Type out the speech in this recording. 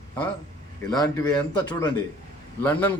ఇలాంటివి ఎంత చూడండి. లండన్.